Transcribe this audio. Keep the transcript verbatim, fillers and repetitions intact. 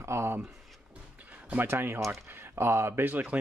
Um, on my Tinyhawk. Uh, basically clean.